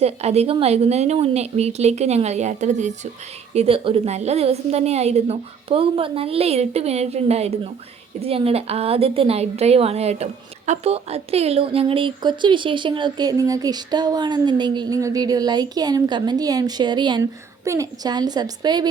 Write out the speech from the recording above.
അധികം വൈകുന്നതിന് മുന്നേ വീട്ടിലേക്ക് ഞങ്ങൾ യാത്ര തിരിച്ചു. ഇത് ഒരു നല്ല ദിവസം തന്നെയായിരുന്നു. പോകുമ്പോൾ നല്ല ഇരുട്ട് വീണിട്ടുണ്ടായിരുന്നു. ഇത് ഞങ്ങളുടെ ആദ്യത്തെ നൈറ്റ് ഡ്രൈവാണ് കേട്ടോ. അപ്പോൾ അത്രയേ ഉള്ളൂ. ഞങ്ങളുടെ ഈ കൊച്ചു വിശേഷങ്ങളൊക്കെ നിങ്ങൾക്ക് ഇഷ്ടമാവുകയാണെന്നുണ്ടെങ്കിൽ നിങ്ങൾ വീഡിയോ ലൈക്ക് ചെയ്യാനും കമൻറ്റ് ചെയ്യാനും ഷെയർ ചെയ്യാനും പിന്നെ ചാനൽ സബ്സ്ക്രൈബ്.